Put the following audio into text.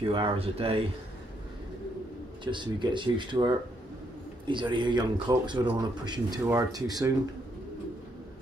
Few hours a day, just so he gets used to her. He's only a young cock, so I don't want to push him too hard too soon.